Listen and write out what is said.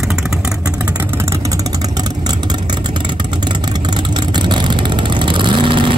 (no speech)